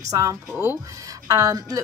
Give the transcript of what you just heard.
Example, look.